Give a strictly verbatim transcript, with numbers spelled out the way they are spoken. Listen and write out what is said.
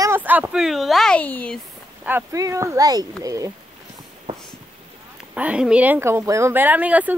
Tenemos a Firulais. A Firulais. Ay, miren como podemos ver, amigos, es